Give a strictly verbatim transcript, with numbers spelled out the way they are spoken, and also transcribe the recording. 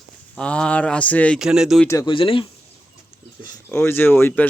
আর আছে এইখানে দুইটা, কই জানি, ওই যে ওই পাশে।